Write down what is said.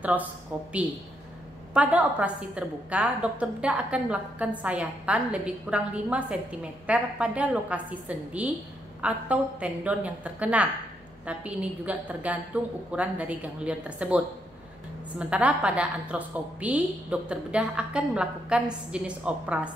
Artroskopi. Pada operasi terbuka, dokter bedah akan melakukan sayatan lebih kurang 5 cm pada lokasi sendi atau tendon yang terkena. Tapi ini juga tergantung ukuran dari ganglion tersebut. Sementara pada artroskopi, dokter bedah akan melakukan sejenis operasi.